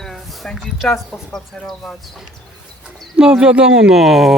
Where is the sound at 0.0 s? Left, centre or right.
Centre.